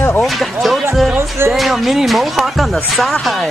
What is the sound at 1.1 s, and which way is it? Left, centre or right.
Speech, right.